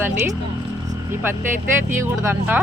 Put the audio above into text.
అండి. ఈ పత్తి అయితే తీయకూడదంట.